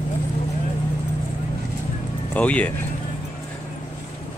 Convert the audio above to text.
Oh yeah.